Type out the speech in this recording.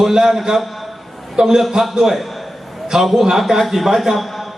คนแล้วนะครับ ต้องเลือกพรรคด้วย เขาคูหากากี่ใบครับ